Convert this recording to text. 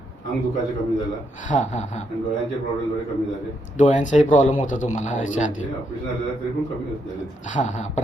अंग दुखायचं कमी झाला. हां हां हां आणि डोळ्यांचे प्रॉब्लेम थोडे कमी झाले. डोळ्यांचाही प्रॉब्लेम होता तुम्हाला याच्या आधी? ऑपरेशन झालेलं तरी पण कमी झाले. हां हां पण.